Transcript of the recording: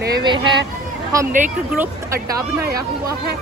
हुए हैं। हमने एक ग्रुप अड्डा बनाया हुआ है।